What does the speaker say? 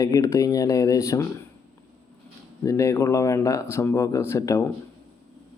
എടുത്തു കഴിഞ്ഞാൽ ഏകദേശം ഇതിന്റെയൊക്കെയുള്ള വേണ്ട സംഭവമൊക്കെ സെറ്റാവും.